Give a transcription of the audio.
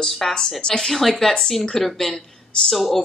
Facets. I feel like that scene could have been so